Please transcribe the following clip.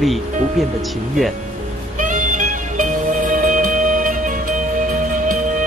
力不变的情愿。